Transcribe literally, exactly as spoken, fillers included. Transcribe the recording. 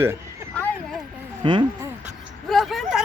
Hayır, hayır, hayır. Hı? Bura.